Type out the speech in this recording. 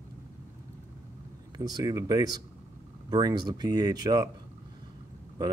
You can see the base brings the pH up, but